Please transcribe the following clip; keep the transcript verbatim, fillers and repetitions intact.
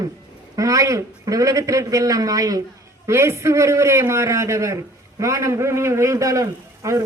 மாயை. இந்த உலகத்தில் இருக்கிறது எல்லாம் மாயை. இயேசு ஒருவரே மாறாதவர். வானம் பூமியும் ஒழிந்தாலும் அவர்.